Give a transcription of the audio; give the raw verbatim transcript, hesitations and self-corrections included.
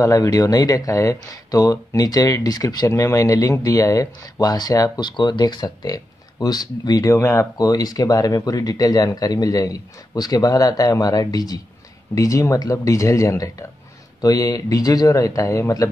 वाला वीडियो नहीं देखा है तो नीचे डिस्क्रिप्शन में मैंने लिंक दिया है, वहाँ से आप उसको देख सकते हैं। उस वीडियो में आपको इसके बारे में पूरी डिटेल जानकारी मिल जाएगी। उसके बाद आता है हमारा डीजी। डीजी मतलब डीजल जनरेटर। तो ये डीजी जो रहता है मतलब।